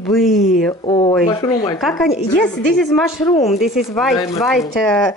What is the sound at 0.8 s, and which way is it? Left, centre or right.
Speech, centre.